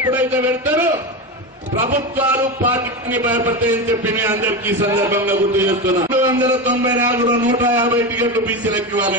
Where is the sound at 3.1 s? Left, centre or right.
Centre.